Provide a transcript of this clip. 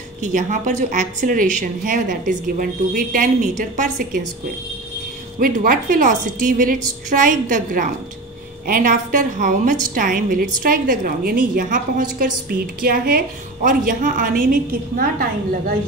कि यहाँ पर जो एक्सेलरेशन है that is given to be 10 metre per second square. With what velocity will it strike the ground and after how much time will it strike the ground, यानी यहाँ पहुंचकर speed क्या है और यहाँ आने में कितना टाइम लगा।